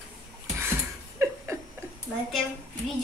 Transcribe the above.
Vai ter vídeo.